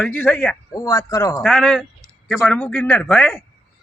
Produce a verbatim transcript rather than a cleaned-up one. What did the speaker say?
ગયું છે યાર. હું વાત કરો હો? તાને કે પરમુ ગિરનાર ભાઈ.